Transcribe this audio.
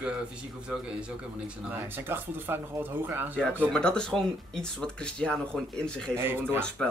Fysiek is ook helemaal niks aan de hand. Nee, zijn kracht voelt het vaak nog wel wat hoger aan. Ja, klopt. Maar dat is gewoon iets wat Cristiano gewoon in zich heeft, gewoon door het spel.